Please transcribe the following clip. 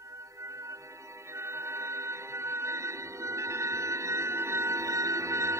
(no speech)